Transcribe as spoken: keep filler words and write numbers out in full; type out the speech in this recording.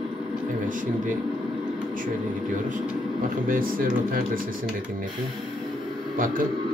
Evet, şimdi şöyle gidiyoruz. Bakın, ben size rotarder sesini de dinleteyim. Bakın.